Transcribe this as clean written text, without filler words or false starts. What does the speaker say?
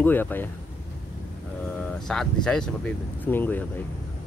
Ya Pak ya? Saat di saya seperti itu. Seminggu ya, baik.